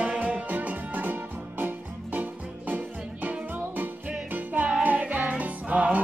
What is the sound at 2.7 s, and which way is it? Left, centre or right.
Music, right.